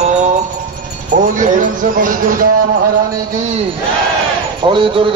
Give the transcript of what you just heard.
बोलिए प्रेम से बोली दुर्गा महारानी की, बोली दुर्गा।